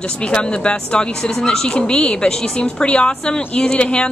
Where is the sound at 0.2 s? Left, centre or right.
Left.